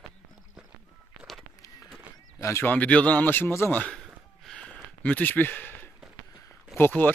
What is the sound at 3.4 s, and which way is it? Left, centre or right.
Speech, left.